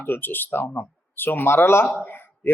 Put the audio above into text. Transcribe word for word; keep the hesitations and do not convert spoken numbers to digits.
చూస్తూ ఉన్నాం. సో మరలా.